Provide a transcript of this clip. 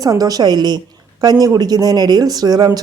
സന്തോഷമായില്ലേ? കഞ്ഞി കുടിക്കുന്നതിനിടയിൽ ശ്രീറാം.